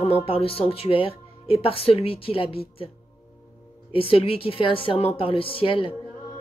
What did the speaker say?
Par le sanctuaire et par celui qui l'habite. Et celui qui fait un serment par le ciel,